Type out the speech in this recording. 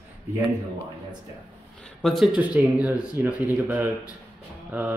The end of the line, that's death. What's interesting is, if you think about